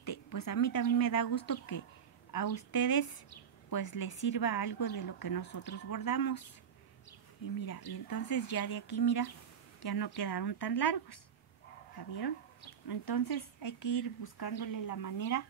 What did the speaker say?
Pues a mí también me da gusto que a ustedes pues les sirva algo de lo que nosotros bordamos. Y mira, y entonces ya de aquí, mira, ya no quedaron tan largos. ¿Ya vieron? Entonces hay que ir buscándole la manera.